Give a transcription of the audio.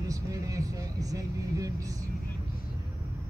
The sport of Zalmi Events.